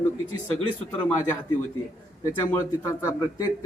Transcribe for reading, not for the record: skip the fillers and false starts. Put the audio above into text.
निवडणुकीची सगळी सूत्र माझ्या हाती होती. त्याच्यामुळे तिथाचा प्रत्येक.